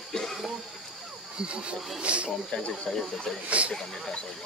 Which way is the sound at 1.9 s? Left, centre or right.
Right.